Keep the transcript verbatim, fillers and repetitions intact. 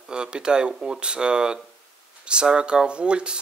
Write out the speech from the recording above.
Питаю от сорока вольт.